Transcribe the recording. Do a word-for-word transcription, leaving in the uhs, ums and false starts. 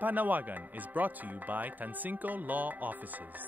Panawagan is brought to you by Tancinco Law Offices.